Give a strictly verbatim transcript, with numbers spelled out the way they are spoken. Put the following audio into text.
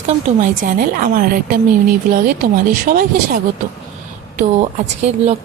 Welcome to my channel. আমার আর একটা mini ব্লগে তোমাদের সবাইকে স্বাগত। তো আজকের ব্লগ।